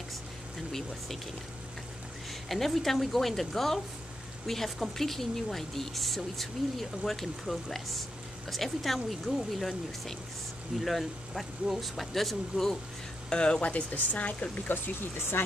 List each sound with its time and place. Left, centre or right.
0.7 s speech: centre
2.4 s speech: centre
13.3 s speech: centre
14.7 s speech: left